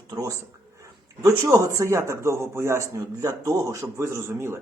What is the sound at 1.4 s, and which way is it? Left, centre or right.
Speech, right.